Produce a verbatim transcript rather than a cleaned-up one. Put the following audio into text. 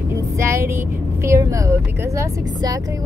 Anxiety, fear mode, because that's exactly